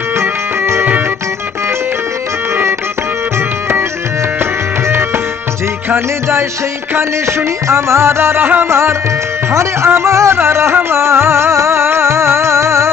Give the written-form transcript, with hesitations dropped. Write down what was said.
যেখানে যায় সেইখানে শুনি আমার আর আমার, আরে আমার আর আমার।